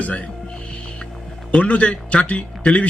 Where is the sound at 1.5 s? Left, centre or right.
Left.